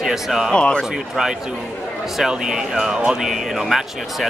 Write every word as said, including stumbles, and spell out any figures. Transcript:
Yes. Uh, of course, Oh, awesome. we try to sell the uh, all the you know matching accessories.